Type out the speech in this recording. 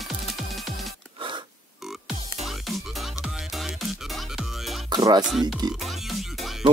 Красненький. Ну,